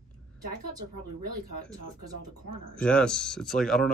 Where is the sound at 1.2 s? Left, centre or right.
Right.